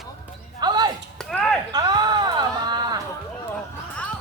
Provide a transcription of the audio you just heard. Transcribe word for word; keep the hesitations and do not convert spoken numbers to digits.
เอาเลย อ่ามา